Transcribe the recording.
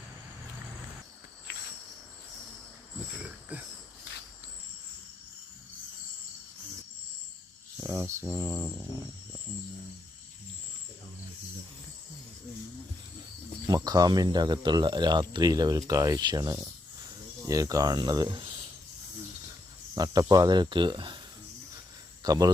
മഖാമിന്റെ അകത്തുള്ള രാത്രിയിലെ ഒരു കാഴ്ചയാണ് ഈ കാണുന്നത്. നട്ടപ്പാതിരക്ക് ഖബർ.